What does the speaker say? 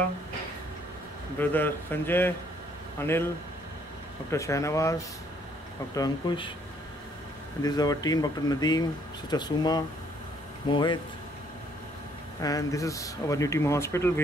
Brother Sanjay, Anil, Dr. Shahnawaz, Dr. Ankush, and this is our team, Dr. Nadeem, Sister Suma, Mohit, and this is our Nutimo Hospital.